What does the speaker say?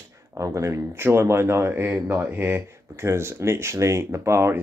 I'm going to enjoy my night here because literally the bar is